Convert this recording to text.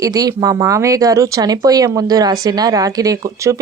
ఇది మా మామయ్య గారు చనిపోయే ముందు రాసిన రాగిరేకు.